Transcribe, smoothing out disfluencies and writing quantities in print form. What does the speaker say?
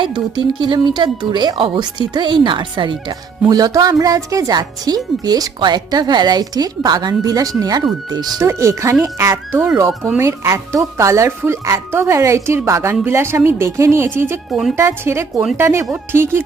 2-3 kilometre দূরে অবস্থিত এই নার্সারিটা। মূলত আমরা আজকে যাচ্ছি বেশ কয়েকটা ভ্যারাইটির বাগান বিলাস নেয়ার উদ্দেশ্যে। তো এখানে এত রকমের, এত কালারফুল, এত ভ্যারাইটির বাগান বিলাস আমি দেখে নিয়েছি যে কোনটা ছেড়ে কোনটা নেব ঠিকই।